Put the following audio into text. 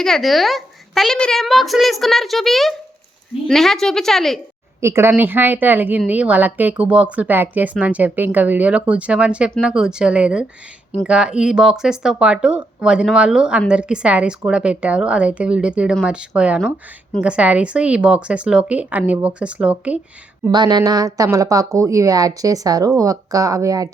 కాదు తల్లి, మీరు ఏం బాక్సులు తీసుకున్నారు చూపి, నేహా చూపించాలి. ఇక్కడ నిహా అయితే అలిగింది, వాళ్ళక్క ఎక్కువ బాక్సులు ప్యాక్ చేసిందని చెప్పి. ఇంకా వీడియోలో కూర్చోమని చెప్పినా కూర్చోలేదు. ఇంకా ఈ బాక్సెస్తో పాటు వదిన వాళ్ళు అందరికీ శారీస్ కూడా పెట్టారు. అదైతే వీడియో తీయడం మర్చిపోయాను. ఇంకా శారీస్ ఈ బాక్సెస్లోకి, అన్ని బాక్సెస్లోకి బనానా, తమలపాకు ఇవి యాడ్ చేశారు. ఒక్క అవి యాడ్.